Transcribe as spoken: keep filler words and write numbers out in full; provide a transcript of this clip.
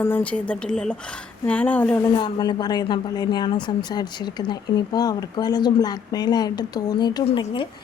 ഒന്നും ചെയ്തിട്ടില്ലല്ലോ. ഞാൻ അവരോട് നോർമലി പറയുന്ന പോലെ തന്നെയാണ് സംസാരിച്ചിരിക്കുന്നത്. ഇനിയിപ്പോൾ അവർക്ക് വല്ലതും ബ്ലാക്ക് മെയിലായിട്ട് തോന്നിയിട്ടുണ്ടെങ്കിൽ.